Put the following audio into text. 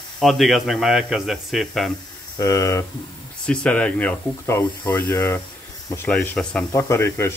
Addig ez meg már elkezdett szépen sziszeregni a kukta, úgyhogy most le is veszem takarékra, és